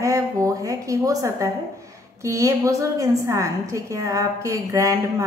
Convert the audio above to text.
है वो है कि हो सकता है कि ये बुजुर्ग इंसान, ठीक है, आपके ग्रैंड।